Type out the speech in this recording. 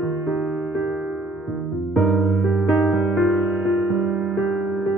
(no speech)